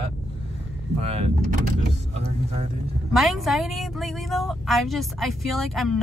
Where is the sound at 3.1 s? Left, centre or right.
Centre.